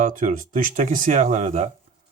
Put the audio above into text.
Dağıtıyoruz. Dıştaki siyahları da.